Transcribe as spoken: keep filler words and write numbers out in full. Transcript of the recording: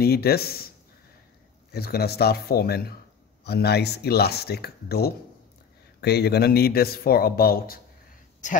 Knead this. It's gonna start forming a nice elastic dough. Okay, you're gonna knead this for about ten.